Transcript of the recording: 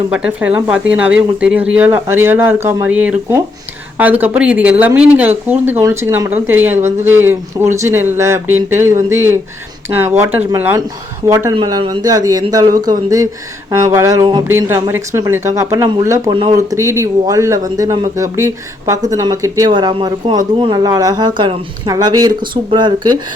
பட்டர்ஃப்ளைலாம் பார்த்தீங்கன்னாவே உங்களுக்கு தெரியும், ரியலாக இருக்க மாதிரியே இருக்கும். அதுக்கப்புறம் இது எல்லாமே நீங்கள் கூர்ந்து கவனிச்சிங்கன்னா மட்டும் தான் தெரியும் அது வந்து ஒரிஜினல் இல்லை அப்படின்ட்டு. இது வந்து வாட்டர் மெலான் வந்து அது எந்த அளவுக்கு வந்து வளரும் அப்படின்ற மாதிரி எக்ஸ்பிளைன் பண்ணியிருக்காங்க. அப்புறம் நம்ம உள்ளே போனால் ஒரு 3D வாலில் வந்து நமக்கு அப்படி பார்க்குறது நம்ம கிட்டே வராமல் இருக்கும். அதுவும் நல்லா அழகாக நல்லாவே இருக்குது, சூப்பராக இருக்குது.